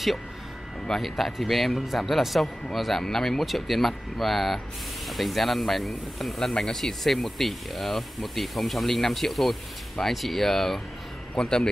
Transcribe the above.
Triệu. Và hiện tại thì bên em giảm rất là sâu, và giảm 51 triệu tiền mặt, và tính giá lăn bánh nó chỉ thêm 1 tỷ, 1 tỷ 005 triệu thôi. Và anh chị quan tâm đến.